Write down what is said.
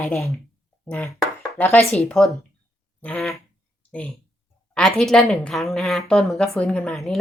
แดง นะแล้วก็ฉีดพ่น นะฮะ นี่ อาทิตย์ละหนึ่งครั้งนะฮะต้นมันก็ฟื้นขึ้นมานี่